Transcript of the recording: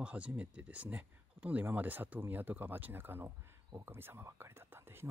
初めてですね。ほとんど今まで里宮とか街中の狼様ばっかりだったんで、日